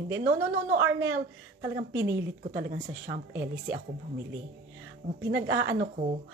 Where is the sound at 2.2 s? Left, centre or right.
Right.